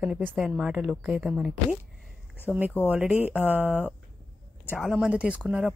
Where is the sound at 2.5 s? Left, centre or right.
Right.